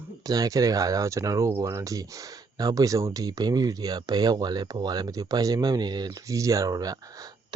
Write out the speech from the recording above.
ပြန်ရိုက်ခဲ့တဲ့ခါကျတော့ ကျွန်တော်တို့ပေါ့နော် ဒီနောက်ပိတ်ဆုံး ဒီဘိန်းဖြူတွေက ဘယ်ရောက်သွားလဲ ဘယ်သွားလဲမသိဘူး။ ပိုင်ရှင်မဲ့နေတဲ့လူကြီးတွေကတော့ဗျ။